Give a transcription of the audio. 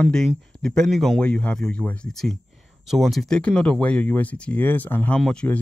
Funding depending on where you have your USDT. So once you've taken note of where your USDT is and how much USDT